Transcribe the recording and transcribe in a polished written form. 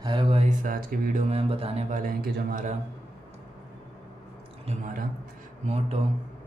Hello guys, आज के video में हम बताने वाले हैं कि जो हमारा मोटो।